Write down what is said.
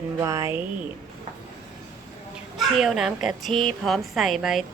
ไว้ เคี่ยวน้ำกะทิพร้อมใส่ใบ